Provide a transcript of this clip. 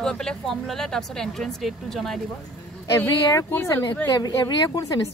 গৈ পেলাই ফৰ্ম ল'লে, তাৰপিছত এণ্ট্ৰেঞ্চ ডেটটো জনাই দিব। এভৰি ইয়েৰ কোন চেমিষ্টাৰ?